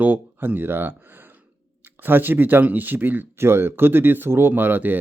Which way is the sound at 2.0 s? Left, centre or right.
Right.